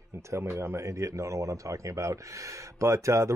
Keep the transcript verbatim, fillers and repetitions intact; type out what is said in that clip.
and tell me I'm an idiot and don't know what I'm talking about. But uh, the